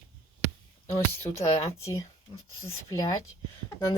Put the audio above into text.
Ось тут ці сплять. На.